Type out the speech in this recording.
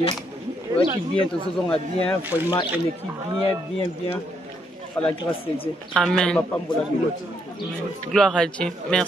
Toyaki bien, tozozonga bien, vraiment eleki bien, bien, bien, par la grâce de Dieu. Amen. Bapambola bino. Gloire à Dieu. Merci.